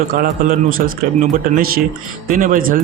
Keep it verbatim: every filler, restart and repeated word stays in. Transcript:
કાળા કલરનું સબસ્ક્રાઈબનું બટન હશે, તેને ભાઈ જલ્દી.